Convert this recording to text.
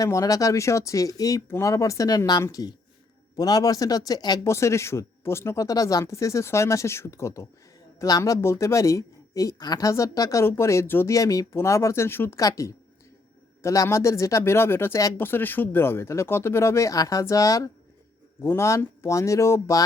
মনে রাখার বিষয় হচ্ছে এই 15%-এর নাম কি? 15% হচ্ছে এক বছরের সুদ। প্রশ্নকর্তারা জানতে চেয়েছে 6 মাসের সুদ কত। তাহলে আমরা বলতে পারি এই 8,000 টাকার উপরে যদি আমি 15% সুদ কাটি, তাহলে আমাদের যেটা বেরোবে ওটা হচ্ছে এক বছরের সুদ বেরোবে। তাহলে কত বেরোবে? 8,000 গুণন 15।